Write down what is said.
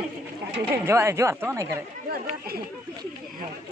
जोर जोर तो नहीं करे।